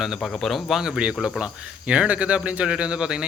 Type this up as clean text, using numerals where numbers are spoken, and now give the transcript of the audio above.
வந்து பார்க்க போகிறோம். வாங்க வீடியோக்குள்ளே போகலாம். என்ன நடக்குது அப்படின்னு சொல்லிட்டு வந்து பார்த்தீங்கன்னா,